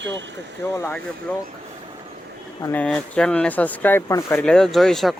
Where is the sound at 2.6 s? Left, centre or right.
Centre.